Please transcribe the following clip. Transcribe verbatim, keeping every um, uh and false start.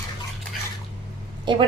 এবার।